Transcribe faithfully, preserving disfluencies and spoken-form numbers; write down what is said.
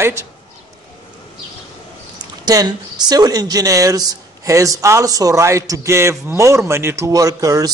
Right? ten. Civil engineers has also right to give more money to workers.